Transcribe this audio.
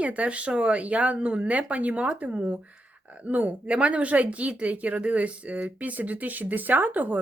Те, що я, ну, не поніматиму. Ну, для мене вже діти, які родились після 2010-го,